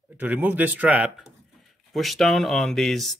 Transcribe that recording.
To remove this strap, push down on these